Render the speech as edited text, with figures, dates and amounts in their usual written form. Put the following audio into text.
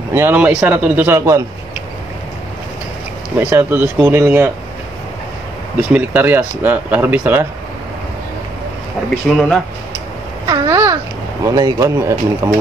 Nya anong maisa na to dito sa kuan? Maisa na to dos kunil nga 2,000 hektaryas na harvest na ka? Harvest uno na. Ah. Mo na kuan man.